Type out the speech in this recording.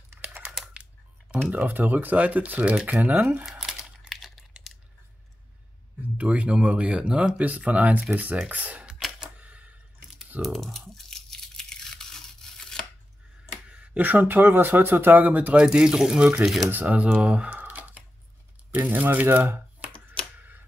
Und auf der Rückseite zu erkennen, durchnummeriert, ne? Bis von 1 bis 6. So. Ist schon toll, was heutzutage mit 3D-Druck möglich ist. Also bin immer wieder